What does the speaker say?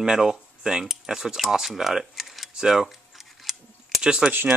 Metal thing. That's what's awesome about it. So, just to let you know.